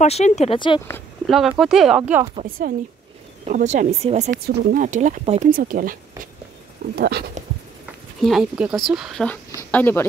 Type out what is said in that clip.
Percent थियो र चाहिँ लगाएको थिएँ, अघि अफ भएछ। अनि अब चाहिँ हामी सेवा सायद सुरु हुन आँट्यो होला, भइ पनि सक्यो होला। अन्त यहाँ आइपुगेको छु र अहिले भरे।